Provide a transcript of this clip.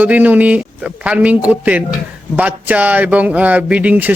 এতদিন উনি ফার্মিং করতেন, বাচ্চা এবং ব্রিডিং।